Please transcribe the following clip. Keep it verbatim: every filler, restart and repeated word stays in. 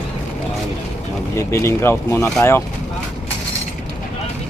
Ayan, magbibiling grout muna tayo.